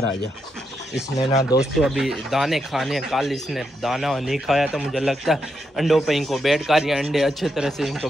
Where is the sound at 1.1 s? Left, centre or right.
Centre.